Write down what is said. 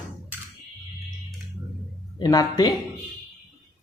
এই নাটটি।